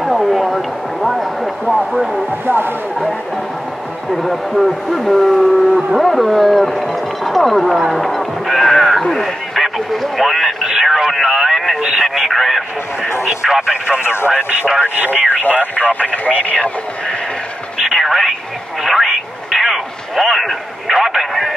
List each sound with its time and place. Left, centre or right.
0.0 s a sound: centre
2.4 s speech: right
4.1 s speech: centre
9.6 s radio: centre
11.8 s speech: centre
14.0 s speech: left
15.6 s speech: left
17.7 s a sound: centre